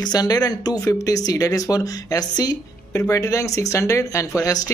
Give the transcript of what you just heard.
600 and 250 seat, that is for SC preparatory rank 600 and for ST.